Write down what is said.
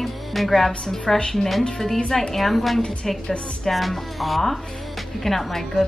I'm gonna grab some fresh mint. For these, I am going to take the stem off, picking out my good